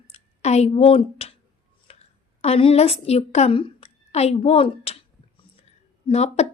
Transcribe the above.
I won't. Unless you come, I won't.